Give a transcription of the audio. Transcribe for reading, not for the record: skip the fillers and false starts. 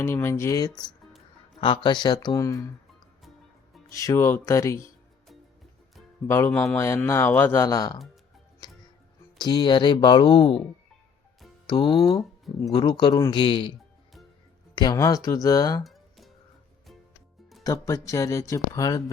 म्हणजेच आकाशातून शिव अवतारी बाळूमामा यांना आवाज आला की अरे बाळू, तू गुरु करून घे, तेव्हाच तुझं तपश्चर्याचे फळ.